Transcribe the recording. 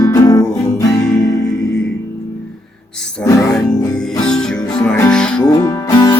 Любові. Старанністю знайшов.